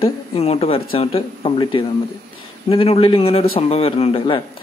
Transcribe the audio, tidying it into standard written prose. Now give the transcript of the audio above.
ഇങ്ങോട്ട് വരച്ചിട്ട് കംപ്ലീറ്റ് ചെയ്താൽ മതി. പിന്നെ ഇതിനുള്ളിൽ ഇങ്ങനെ ഒരു സംഭവം വരുന്നുണ്ട് അല്ലേ.